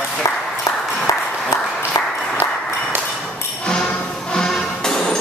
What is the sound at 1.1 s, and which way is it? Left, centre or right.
Applause, left.